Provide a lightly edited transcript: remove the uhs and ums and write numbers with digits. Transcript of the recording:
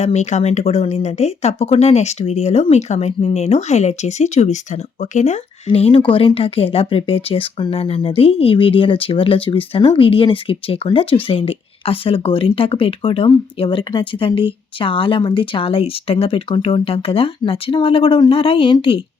మీ comment కూడా ఉన్నిందంటే తప్పకుండా next వీడియోలో మీ కామెంట్ని నేను హైలైట్ చేసి చూపిస్తాను. ఓకేనా? నేను గోరింటాకు ఎలా ప్రిపేర్ చేసుకున్నాను అన్నది ఈ వీడియోలో చివరిలో చూపిస్తాను. వీడియోని స్కిప్ చేయకుండా చూసేయండి. అసలు గోరింటాకు పెట్టుకోవడం ఎవరికి నచ్చదండి? చాలా మంది చాలా ఇష్టంగా పెట్టుకుంటూ ఉంటాం కదా. నచ్చిన వాళ్ళు కూడా ఉన్నారా ఏంటి?